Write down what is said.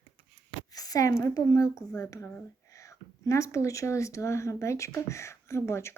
Все, ми помилку виправили. У нас вийшло два грибочка.